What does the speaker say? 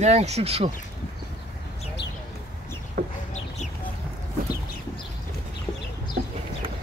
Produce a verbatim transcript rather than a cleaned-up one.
En küçük şu.